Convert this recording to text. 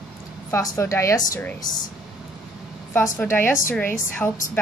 Phosphodiesterase. Phosphodiesterase helps